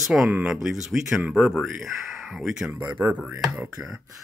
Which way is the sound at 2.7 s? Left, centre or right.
Right.